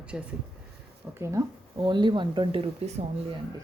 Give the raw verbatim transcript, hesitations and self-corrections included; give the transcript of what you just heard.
చేసి, ఓకేనా? Only one twenty rupees only అండి.